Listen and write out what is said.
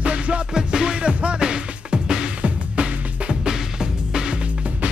So drop it sweet as honey.